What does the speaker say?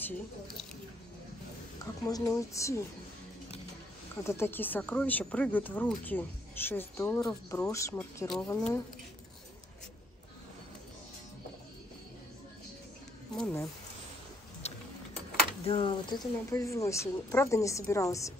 Как можно уйти, когда такие сокровища прыгают в руки? 6 долларов, брошь маркированная. Моне. Да, вот это нам повезло сегодня. Правда, не собиралась.